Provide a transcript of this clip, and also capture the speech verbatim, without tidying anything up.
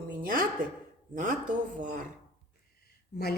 Поміняти на товар.